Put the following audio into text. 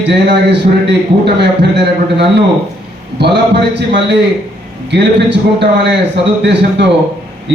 జయనాగేశ్వరరెడ్డి కూటమి అభ్యర్థి అయినటువంటి నన్ను బలపరిచి మళ్ళీ గెలిపించుకుంటామనే సదుద్దేశంతో.